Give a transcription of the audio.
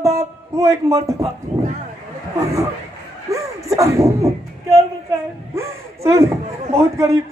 बाप वो एक मर्द था। सर, क्या बताएं सर, बहुत गरीब।